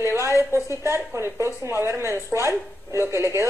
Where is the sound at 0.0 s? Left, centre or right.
Right.